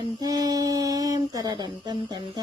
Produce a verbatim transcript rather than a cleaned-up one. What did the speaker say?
แทมตะระดำตำแทมแท